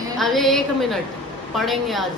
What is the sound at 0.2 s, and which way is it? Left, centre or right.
Speech, centre.